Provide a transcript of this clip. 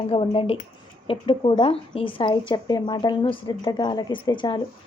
ఉండండి. ఎప్పుడు కూడా ఈ సాయి చెప్పే మాటలను శ్రద్ధగా ఆలకిస్తే చాలు.